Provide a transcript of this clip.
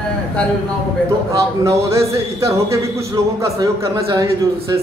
कार्य योजनाओं को बेहतर। तो आप नवोदय से इतर होके भी कुछ लोगों का सहयोग करना चाहेंगे जो?